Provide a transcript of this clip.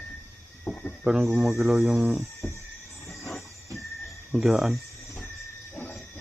Parang gumagalaw yung higaan.